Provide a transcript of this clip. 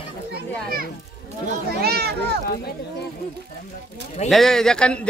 Ya, kan.